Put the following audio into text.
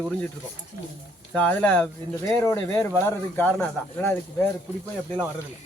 உறிஞ்சிட்டு இருக்கோம். ஸோ அதில் இந்த வேரோட வேர் வளர்றதுக்கு காரணம் அதான். இல்லைன்னா அதுக்கு வேர் பிடிப்பும் எப்படிலாம் வர்றதில்லை.